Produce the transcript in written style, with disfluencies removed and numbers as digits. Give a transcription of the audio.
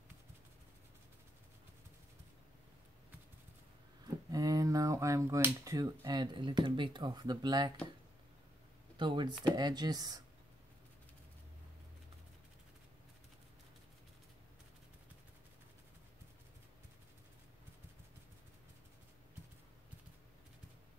And now I'm going to add a little bit of the black towards the edges.